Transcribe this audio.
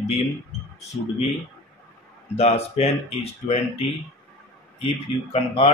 Beam should be, the span is 20. If you convert